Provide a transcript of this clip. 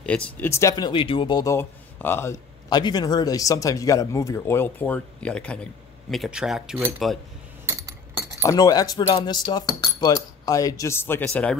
It's definitely doable though. I've even heard like sometimes you got to move your oil port. You got to kind of make a track to it, but I'm no expert on this stuff, but I just, like I said, I